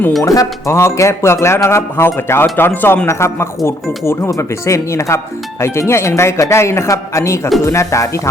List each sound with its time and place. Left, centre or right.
0.2 s speech: left
0.7 s speech: left
3.1 s speech: left